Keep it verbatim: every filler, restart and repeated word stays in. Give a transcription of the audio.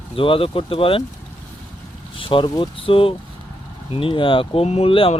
যোগাযোগ করতে পারেন। সর্বোচ্চ কম মূল্যে আমরা।